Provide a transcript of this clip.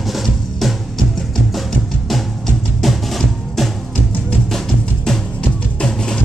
(no speech)